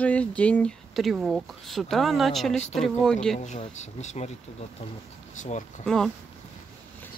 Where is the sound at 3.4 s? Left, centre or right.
Left.